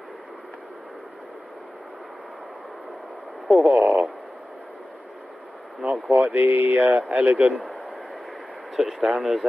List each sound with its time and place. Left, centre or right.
3.4 s speech: centre
3.7 s speech: right
5.8 s speech: right
6.2 s speech: right
8.7 s speech: centre